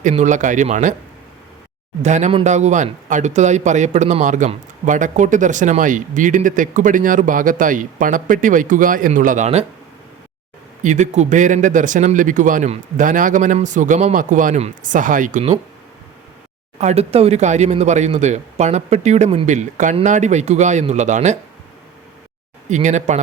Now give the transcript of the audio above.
എന്നുള്ള കാര്യമാണ്. ധനമുണ്ടാകുവാൻ അടുത്തതായി പറയപ്പെടുന്ന മാർഗം വടക്കോട്ട് ദർശനമായി വീടിന്റെ തെക്കു പടിഞ്ഞാറ് ഭാഗത്തായി പണപ്പെട്ടി വയ്ക്കുക എന്നുള്ളതാണ്. ഇത് കുബേരന്റെ ദർശനം ലഭിക്കുവാനും ധനാഗമനം സുഗമമാക്കുവാനും സഹായിക്കുന്നു. അടുത്ത ഒരു കാര്യമെന്ന് പറയുന്നത് പണപ്പെട്ടിയുടെ മുൻപിൽ കണ്ണാടി വയ്ക്കുക എന്നുള്ളതാണ്. ഇങ്ങനെ.